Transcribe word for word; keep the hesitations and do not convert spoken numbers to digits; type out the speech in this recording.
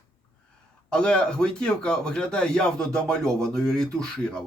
Але гвинтівка виглядає явно домальованою, ретушированою.